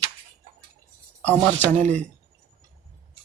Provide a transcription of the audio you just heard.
আমার চ্যানেলে।